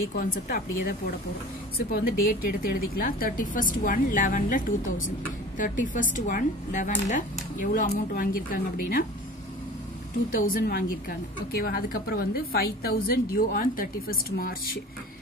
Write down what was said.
Concept அப்படியே தான் போட போகிறோம். ஸோ இப்போ வந்து டேட் எடுத்து எழுதிக்கலாம். 31/1/11 2000. 31/1/11 எவ்வளோ அமௌண்ட் வாங்கியிருக்காங்க அப்படின்னா 2000 வாங்கியிருக்காங்க. ஓகேவா? அதுக்கப்புறம் வந்து 5000 due on 31 March.